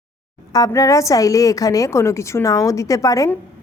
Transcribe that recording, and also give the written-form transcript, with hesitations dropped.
আপনারা চাইলে এখানে কোনো কিছু নাও দিতে পারেন।